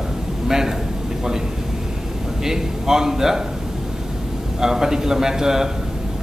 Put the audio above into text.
Manner, they call it. Okay, on the particular matter.